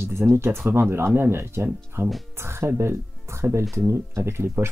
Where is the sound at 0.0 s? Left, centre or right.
Right.